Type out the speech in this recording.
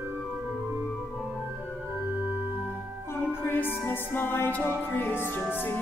On Christmas night, all Christians sing.